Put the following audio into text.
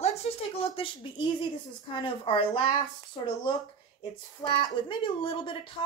Let's just take a look. This should be easy. This is kind of our last sort of look. It's flat with maybe a little bit of top.